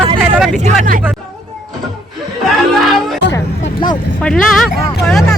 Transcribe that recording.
जरा भीती वाटली पण. पडला.